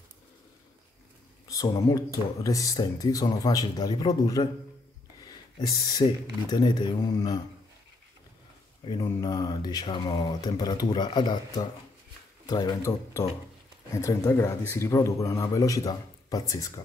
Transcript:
Sono molto resistenti, sono facili da riprodurre e se li tenete in una, diciamo, temperatura adatta, tra i 28 e i 30 gradi, si riproducono a una velocità pazzesca.